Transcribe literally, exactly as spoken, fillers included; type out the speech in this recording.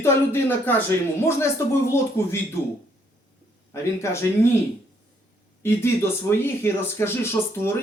Та людина каже йому: "Можна я з тобою в лодку війду?" А він каже: "Ні. Іди до своїх і розкажи, що створив.